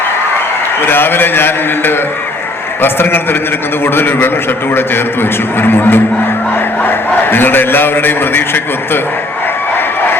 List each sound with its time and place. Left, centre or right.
0.8 s a man's voice: left
5.5 s a man's voice: left